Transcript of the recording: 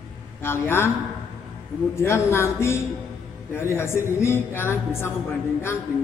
kalian. Kemudian nanti dari hasil ini kalian bisa membandingkan.